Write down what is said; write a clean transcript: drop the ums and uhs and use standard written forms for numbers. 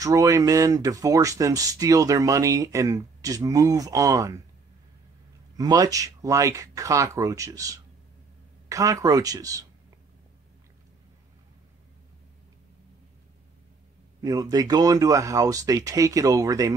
Destroy men, divorce them, steal their money, and just move on. Much like cockroaches. Cockroaches. You know, they go into a house, they take it over, they